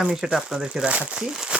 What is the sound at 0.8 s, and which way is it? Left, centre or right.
Speech, right.